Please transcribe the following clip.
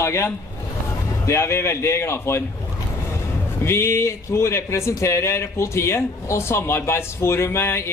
Dagen. Det er vi veldig glade for. Vi to representerer politiet og samarbeidsforumet.